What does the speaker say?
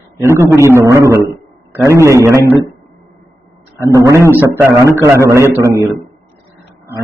எடுக்கக்கூடிய இந்த உணர்வுகள் கருவிலே இணைந்து அந்த உணவின் சத்தாக அணுக்களாக விளையத் தொடங்குகிறது.